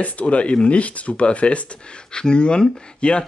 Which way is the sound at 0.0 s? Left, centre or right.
Left.